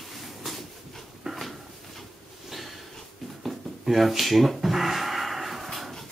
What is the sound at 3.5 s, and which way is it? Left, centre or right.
Rub, centre.